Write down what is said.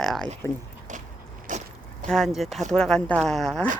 이쁘니. 자, 이제 다 돌아간다.